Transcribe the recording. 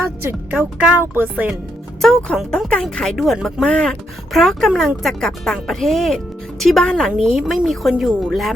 99.99%เจ้าของต้องการขายด่วนมากๆ เพราะกำลังจะกลับต่างประเทศ ที่บ้านหลังนี้ไม่มีคนอยู่และ